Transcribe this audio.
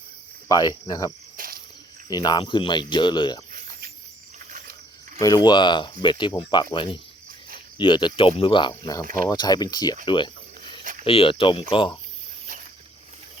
ไปนะครับ นี่น้ำขึ้นมาอีกเยอะเลยอะ ไม่รู้ว่าเบ็ดที่ผมปักไว้นี่ เหยื่อจะจมหรือเปล่านะครับ เพราะว่าใช้เป็นเขียดด้วย ถ้าเหยื่อจมก็